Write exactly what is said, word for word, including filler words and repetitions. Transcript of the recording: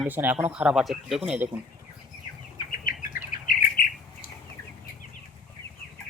Condition এখনও খারাপ আছে একটু দেখুন, এই দেখুন।